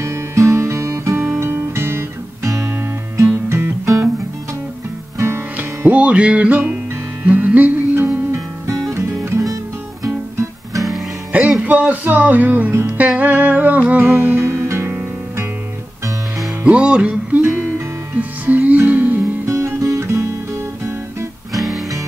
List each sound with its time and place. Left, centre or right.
0.0 s music: right
5.9 s music: centre; by 8.4 s right
8.9 s music: right
11.6 s speech: right
12.8 s music: right
16.6 s music: centre
19.4 s music: right
21.5 s music: centre